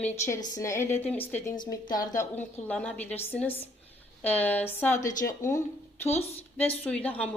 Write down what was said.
İçerisine eledim. İstediğiniz miktarda un kullanabilirsiniz. Sadece un, tuz ve suyla hamur.